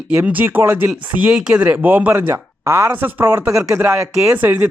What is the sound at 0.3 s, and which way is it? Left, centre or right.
Speech, right.